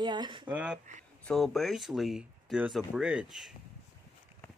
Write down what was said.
Yeah. Up. So basically, there's a bridge.